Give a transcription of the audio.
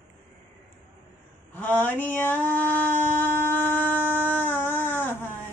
Honey, I.